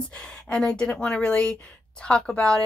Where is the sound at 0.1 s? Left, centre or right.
Centre.